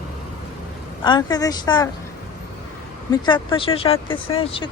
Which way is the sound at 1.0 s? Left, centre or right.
Centre.